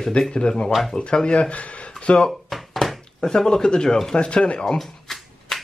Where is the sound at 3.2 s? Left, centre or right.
Centre.